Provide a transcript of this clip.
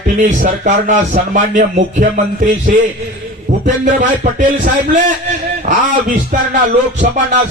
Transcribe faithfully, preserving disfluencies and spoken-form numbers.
પાર્ટીની સરકારના સન્માન્ય મુખ્યમંત્રી શ્રી ભૂપેન્દ્રભાઈ પટેલ સાહેબને આ વિસ્તારના લોકસભાના.